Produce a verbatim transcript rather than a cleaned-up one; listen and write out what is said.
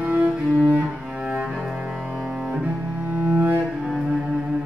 (no speech)